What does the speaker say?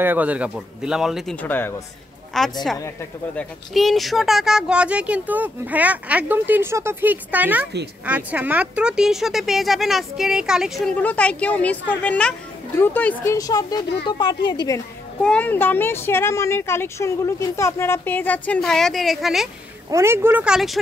টাকা গজের কাপড় দিলাম অনলি 300 টাকা গজ। আচ্ছা, আমি একটা একটা করে দেখাচ্ছি। 300 টাকা গজে কিন্তু ভাইয়া, একদম 300 তো ফিক্স, তাই না? আচ্ছা, মাত্র 300-তে পেয়ে যাবেন আজকের এই কালেকশনগুলো, তাই কেউ মিস করবেন না। দ্রুত স্ক্রিনশট দিয়ে দ্রুত পাঠিয়ে দিবেন। কম দামে সেরা মানের কালেকশনগুলো কিন্তু আপনারা পেয়ে যাচ্ছেন ভাইয়াদের এখানে। অনেকগুলো কালেকশন।